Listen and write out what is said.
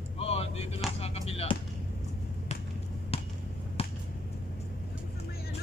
Oo, dito lang sa kabila. Yung sa may ano?